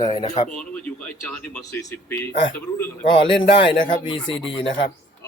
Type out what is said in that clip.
เลยนะครับ อย่าบอกนะว่าอยู่กับไอ้จานนี่มา40 ปี อ่ะ แต่ไม่รู้เรื่องอะไร ก็เล่นได้นะครับ VCD นะครับ